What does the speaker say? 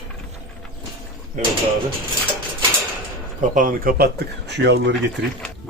Evet abi. Kapağını kapattık. Şu yavruları getireyim.